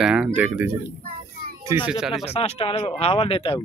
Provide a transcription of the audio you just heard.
हैं, देख लीजिए 30 से 40 सांस टांगले हवा लेता है।